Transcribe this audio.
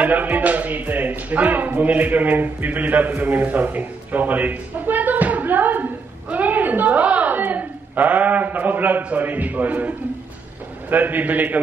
Lovely nakita eh. Kasi bumili kami, bibili dapat kami ng something. Chocolates. Magkwento ko sa vlog. Vlog. Ah, naka-vlog. Sorry, hindi ko alam. Dahil bibili kami.